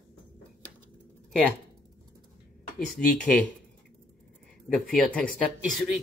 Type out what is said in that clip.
Here is DK. The pure tungsten is.